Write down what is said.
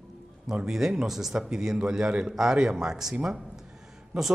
No olviden, nos está pidiendo hallar el área máxima.